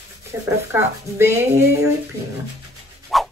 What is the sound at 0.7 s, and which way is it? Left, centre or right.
Speech, centre.